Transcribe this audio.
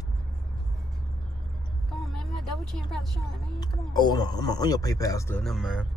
Come on, man. My double chin about to shine, man. Come on. Oh, I'm on your PayPal stuff. Never mind.